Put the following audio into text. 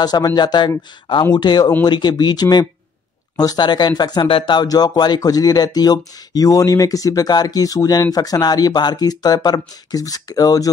सा बन जाता है अंगूठे और उंगली के बीच में, उस तरह का इन्फेक्शन रहता हो, जॉक वाली खुजली रहती हो, योनि में किसी प्रकार की सूजन इन्फेक्शन आ रही है, बाहर की स्तर पर जो।